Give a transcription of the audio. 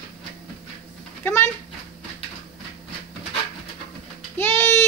Come on. Yay!